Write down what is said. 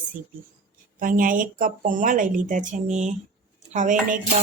Recipe. તો અહીંયા 1 cup પૌવા લઈ લીધા છે મેં. હવે એને એક